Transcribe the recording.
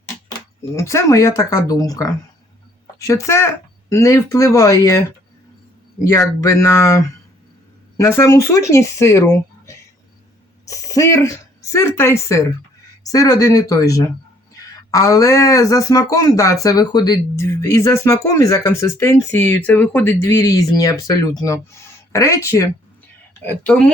Це моя така думка. Що це не впливає якби на саму сутність сиру. Сир, сир та й сир. Сир один і той же. Але за смаком, да, це виходить і за смаком, і за консистенцією, це виходить дві різні абсолютно речі. Тому.